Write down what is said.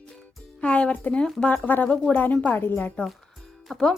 കായവറുത്തിന് വറവ് കൂടാനും പാടില്ല കേട്ടോ. അപ്പോൾ